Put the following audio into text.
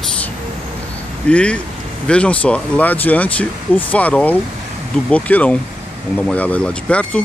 E vejam só, lá adiante o farol do Boqueirão. Vamos dar uma olhada lá de perto.